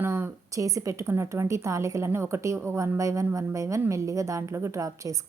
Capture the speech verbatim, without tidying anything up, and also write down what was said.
మనం చేసి పెట్టుకున్నటువంటి తాలికలన్నీ ఒకటి one by one one by one మెల్లిగా దాంట్లోకి డ్రాప్ చేసుకో.